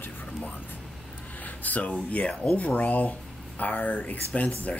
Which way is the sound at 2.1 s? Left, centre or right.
Left.